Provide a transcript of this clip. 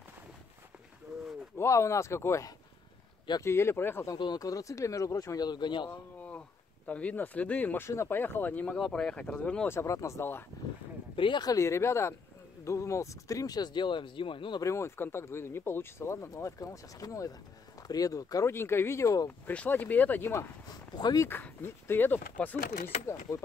Вау, у нас какой. Я к тебе еле проехал, там кто на квадроцикле, между прочим, я тут гонял. Там видно следы, машина поехала, не могла проехать, развернулась, обратно сдала. Приехали, ребята, думал, стрим сейчас сделаем с Димой. Ну, напрямую в контакт выйду, не получится, ладно, на live канал сейчас скину это. Приеду. Коротенькое видео, пришла тебе это, Дима, пуховик, ты эту посылку неси-ка. Ой,